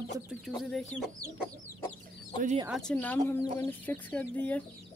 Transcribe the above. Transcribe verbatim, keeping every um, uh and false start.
तब तक चूज़े देखें। तो जी आज से नाम हम लोगों ने फिक्स कर दिया।